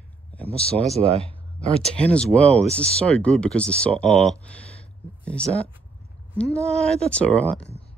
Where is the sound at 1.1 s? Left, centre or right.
Right.